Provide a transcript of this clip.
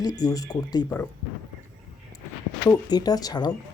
Use করতেই পারো। তো এটা ছাড়াও।